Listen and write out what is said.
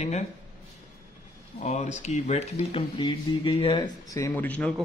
है और इसकी विड्थ भी कंप्लीट दी गई है सेम ओरिजिनल को।